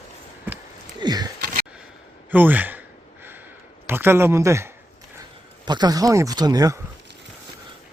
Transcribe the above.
요게 박달나무인데 박달 상황이 붙었네요.